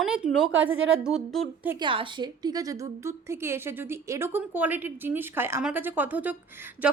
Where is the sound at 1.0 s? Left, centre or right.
Centre.